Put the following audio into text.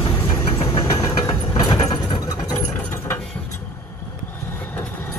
(no speech)